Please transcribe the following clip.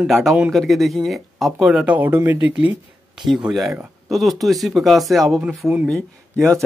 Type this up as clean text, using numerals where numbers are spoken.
Data on करके देखेंगे, आपका डाटा ऑटोमेटिकली ठीक हो जाएगा। तो दोस्तों इसी प्रकार से आप अपने फ़ोन में यह।